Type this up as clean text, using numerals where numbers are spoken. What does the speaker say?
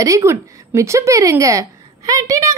Very good. மிச்ச பேர் எங்க? ஆன்ட்டி.